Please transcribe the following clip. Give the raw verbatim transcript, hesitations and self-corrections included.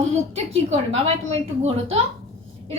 মুখটা কি করে বাবা, তুমি একটু ঘোরো তো।